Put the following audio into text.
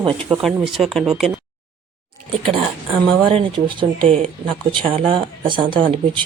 మర్చిపోకండి, మిస్ అవ్వకండి, ఓకేనా? ఇక్కడ అమ్మవారిని చూస్తుంటే నాకు చాలా ప్రశాంతంగా అనిపించింది.